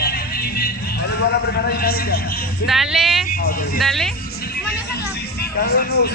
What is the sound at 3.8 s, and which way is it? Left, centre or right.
Speech, centre.